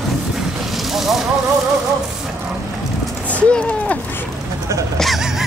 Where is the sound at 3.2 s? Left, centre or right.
Centre.